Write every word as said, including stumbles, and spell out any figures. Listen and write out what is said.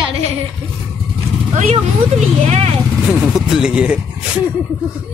और ये मूत लिए। मूत लिए।